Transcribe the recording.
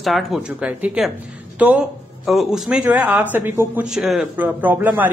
Start हो चुका है, ठीक है। तो उसमें जो है आप सभी को कुछ प्रॉब्लम आ रही।